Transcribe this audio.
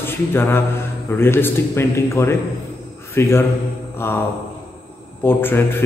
যারা realistic painting করে, figure, portrait.